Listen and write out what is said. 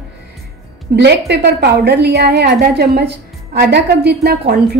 Black pepper powder लिया है आधा चम्मच, आधा कप जितना कॉर्नफ्लोर।